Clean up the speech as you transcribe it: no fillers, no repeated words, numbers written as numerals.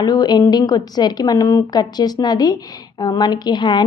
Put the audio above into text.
ఎండింగ్కి వచ్చేసరికి మనం కట్ చేసినది మనకి హ్యాండ్.